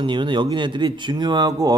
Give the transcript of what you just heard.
이유는 여기 애들이 중요하고.